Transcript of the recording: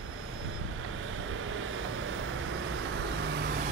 (no speech)